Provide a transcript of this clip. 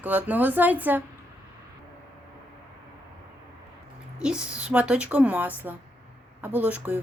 Шоколадного зайця із шматочком масла або ложкою.